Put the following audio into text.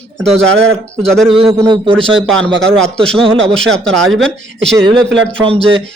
তো যাদের কোনো পরিচয় পান বা কারোর আত্মীয় স্বজন হলে অবশ্যই আপনারা আসবেন, এসে রেলওয়ে প্ল্যাটফর্ম যে।